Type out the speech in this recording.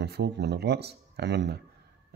من فوق من الرأس عملنا.